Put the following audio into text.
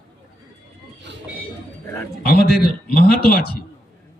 আমাদের মাহাতো আছে।